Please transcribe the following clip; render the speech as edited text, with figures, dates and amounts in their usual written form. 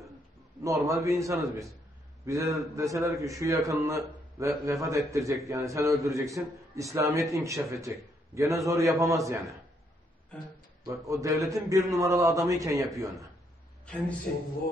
Normal bir insanız biz. Bize deseler ki şu yakınını vefat ettirecek, yani sen öldüreceksin, İslamiyet inkişaf edecek. Gene zor yapamaz yani. Evet. Bak o devletin bir numaralı adamıyken yapıyor onu. Kendisi.